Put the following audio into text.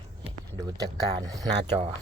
ดูจากการหน้าจอ